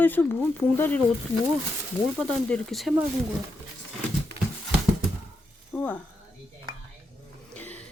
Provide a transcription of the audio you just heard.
그래서 뭔 봉다리를 어떻게 뭘 받았는데 이렇게 새맑은 거야. 우와.